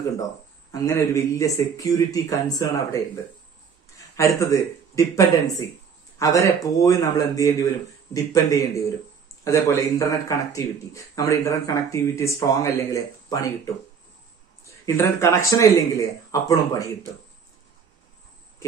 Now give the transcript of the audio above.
ഉണ്ടോ? അങ്ങനെ ഒരു വലിയ സെക്യൂരിറ്റി കൺസേൺ അവിടെ ഉണ്ട്. അടുത്തത് ഡിപ്പെൻഡൻസി. അവരെപ്പോഴും നമ്മൾ എന്ത് ചെയ്യേണ്ടി വരും? ഡിപ്പെൻഡ് ചെയ്യേണ്ടി വരും. അതേപോലെ ഇന്റർനെറ്റ് കണക്ടിവിറ്റി. നമ്മുടെ internet connectivity strong അല്ലെങ്കിൽ പണി കിട്ടും. ഇന്റർനെറ്റ് കണക്ഷൻ ഇല്ലെങ്കിൽ അപ്പോഴും പണി കിട്ടും.